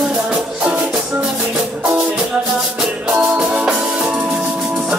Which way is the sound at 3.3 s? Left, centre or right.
Centre.